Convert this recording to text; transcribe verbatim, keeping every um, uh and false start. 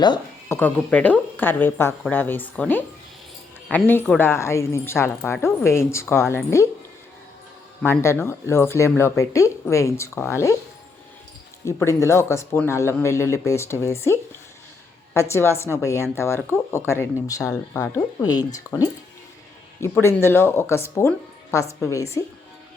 ఒక గుప్పెడు కరివేపాకు కూడా వేసుకొని అన్నీ కూడా ఐదు నిమిషాల పాటు వేయించుకోవాలండి. మంటను లో ఫ్లేమ్లో పెట్టి వేయించుకోవాలి. ఇప్పుడు ఇందులో ఒక స్పూన్ అల్లం వెల్లుల్లి పేస్ట్ వేసి పచ్చివాసన పోయేంత వరకు ఒక రెండు నిమిషాల పాటు వేయించుకొని, ఇప్పుడు ఇందులో ఒక స్పూన్ పసుపు వేసి.